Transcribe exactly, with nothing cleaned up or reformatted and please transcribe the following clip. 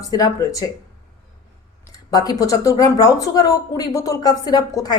Syrup রয়েছে। বাকি পঁচাত্তর gram brown sugar ও কুড়ি বোতল কাপ সিরাপ কোথায়?